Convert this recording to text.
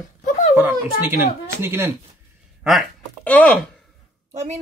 Hold on, I'm sneaking in. Sneaking in. All right. Oh! Let me